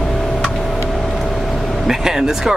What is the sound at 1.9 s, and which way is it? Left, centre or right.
Speech, centre.